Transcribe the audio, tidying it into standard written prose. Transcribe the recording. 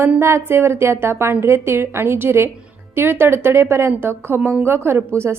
मंद आचेवरती आता पांढरे तीळ आणि जिरे, तीळ तडतडेपर्यंत खमंग खरपूस.